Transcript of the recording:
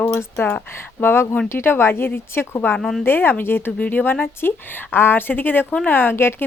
অবস্থা। বাবা ঘন্টিটা বাজিয়ে দিচ্ছে খুব আনন্দে, আমি যেহেতু ভিডিও বানাচ্ছি। আর সেদিকে দেখুন গেট।